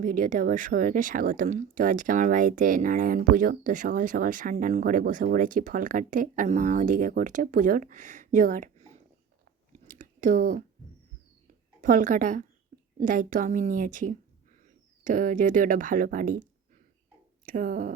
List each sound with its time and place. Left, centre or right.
0.0 s speech: right
9.7 s chewing: right
11.8 s speech: right
17.4 s speech: right